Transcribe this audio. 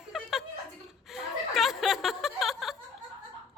근데 콩이가 지금 자세가.